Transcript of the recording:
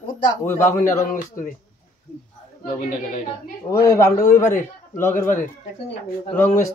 ওই বাবুনা রং মিস্ত্রি, ওই আমরা ওই বাড়ির লগের বাড়ির রং।